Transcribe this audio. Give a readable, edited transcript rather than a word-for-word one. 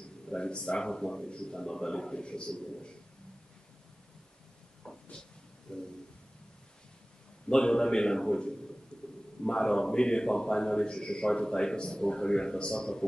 Regisztrálhatnak, és utána a belépés az ingyenes. Nagyon remélem, hogy már a médiakampánnyal is és a sajtótájékoztatónkkal, illetve a szaklapunk.